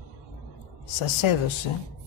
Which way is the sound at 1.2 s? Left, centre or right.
Left.